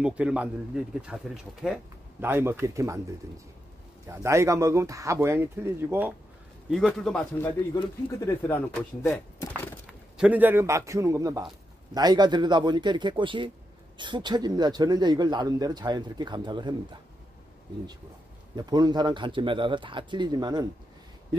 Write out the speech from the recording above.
목대를 만들든지 이렇게 자세를 좋게 나이 먹게 이렇게 만들든지. 자, 나이가 먹으면 다 모양이 틀려지고 이것들도 마찬가지로 이거는 핑크드레스라는 꽃인데 저는 이제 막 키우는 겁니다. 막 나이가 들다 보니까 이렇게 꽃이 축 처집니다. 저는 이제 이걸 나름대로 자연스럽게 감상을 합니다. 이런 식으로. 보는 사람 관점에 따라서 다 틀리지만은.